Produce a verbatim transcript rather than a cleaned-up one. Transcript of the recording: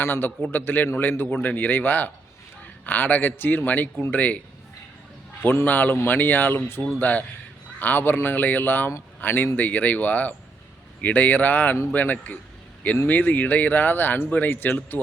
அந்த கூட்டத்திலே நுழைந்து கொண்டேன். இறைவா, ஆடகச்சீர் மணிக்குன்றே, பொன்னாலும் மணியாலும் சூழ்ந்த ஆபரணங்களை எல்லாம் அணிந்த இறைவா, இடையறா அன்பு எனக்கு, என் மீது இடையறாத அன்பினை செலுத்துவாய்.